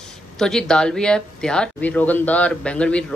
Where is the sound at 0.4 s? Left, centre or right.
Centre.